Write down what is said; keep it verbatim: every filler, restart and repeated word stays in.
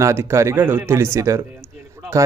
ಅಧಿಕಾರಿಗಳು ತಿಳಿಸಿದರು.